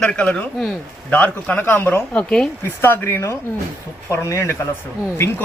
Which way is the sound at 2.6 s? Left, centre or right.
Left.